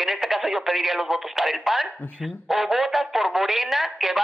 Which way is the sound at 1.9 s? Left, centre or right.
Left.